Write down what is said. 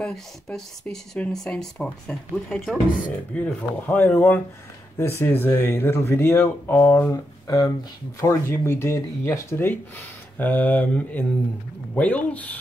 Both species are in the same spot, the wood hedgehogs. Yeah, beautiful. Hi everyone. This is a little video on foraging we did yesterday in Wales.